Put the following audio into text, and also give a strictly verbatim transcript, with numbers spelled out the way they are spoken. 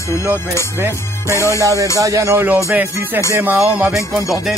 Tú lo ves, pero la verdad ya no lo ves. Dices de Mahoma, ven con dos dedos.